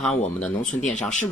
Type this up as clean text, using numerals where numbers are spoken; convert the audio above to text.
我们的农村电商是不。